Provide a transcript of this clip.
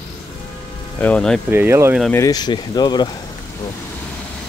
Evo najprije jelovina miriši dobro.